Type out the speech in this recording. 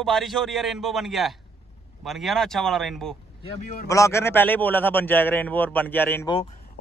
बारिश हो रही है, रेनबो बन गया है, बन गया ना अच्छा वाला रेनबो। ब्लॉगर ने पहले ही बोला था बन जाएगा रेनबो और बन गया रेनबो।